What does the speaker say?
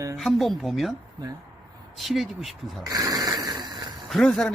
한 번 보면 네. 친해지고 싶은 사람. 그런 사람이.